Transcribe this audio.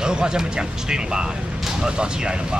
好看啥物食？一堆200，大姊来200。